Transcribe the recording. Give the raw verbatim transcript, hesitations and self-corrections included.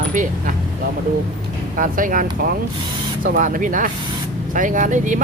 พี่อ่ะเรามาดูการใช้งานของ สว่านนะพี่นะ ใช้งานได้ดี